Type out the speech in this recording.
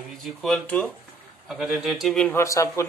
Is equal to, अगर additive inverse आपको।